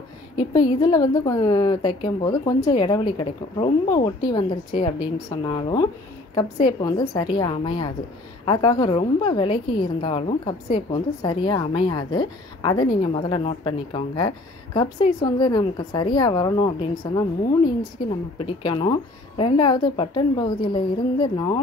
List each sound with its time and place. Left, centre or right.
0.4 s a woman's voice: centre